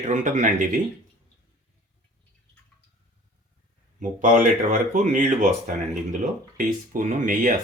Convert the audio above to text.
ఉంటుందండి ఇది. 3/4 లీటర్ వరకు నీళ్లు పోస్తానండి ఇందులో. టీ స్పూను నెయ్యి.